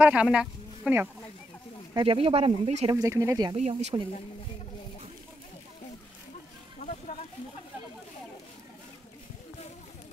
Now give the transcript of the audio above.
बारा थाङामोन ना खनायाव लाइब्रेरिया बैयाव बारा नुगोन, बै साइडआव बुजायथ'नाय लाइब्रेरिया बैयाव स्कुलनि।